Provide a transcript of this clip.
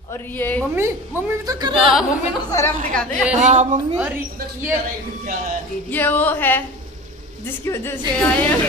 और ये mummy, mummy भी तो कर रहा है। मम्मी तो सारे हम दिखाते हैं। हाँ, मम्मी। और ये वो है जिसकी वजह से आए हैं।